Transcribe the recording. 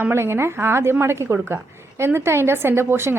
നമ്മളിങ്ങനെ ആദ്യം മടക്കി കൊടുക്കുക. എന്നിട്ട് അതിന്റെ സെൻറ്റർ പോർഷൻ.